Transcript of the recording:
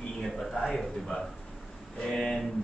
Ingat ba tayo, di ba? And